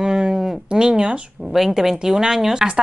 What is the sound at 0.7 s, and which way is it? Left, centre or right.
Speech, right.